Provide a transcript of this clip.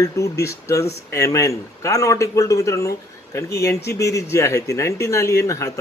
To distance MN. का not equal to मित्रांनो? कारण की यांची बेरीज जी आहे ती 19 आली आहे ना. हा.